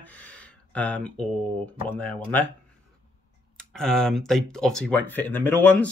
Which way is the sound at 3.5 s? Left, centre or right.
Centre.